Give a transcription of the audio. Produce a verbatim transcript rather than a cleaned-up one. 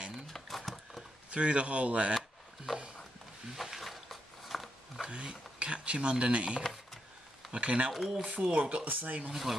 Through the hole there. Okay, catch him underneath. Okay, now all four have got the same, I think I